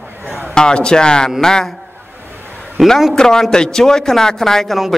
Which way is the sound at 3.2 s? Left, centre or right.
Centre.